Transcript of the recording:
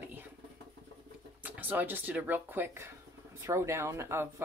So I just did a real quick throwdown of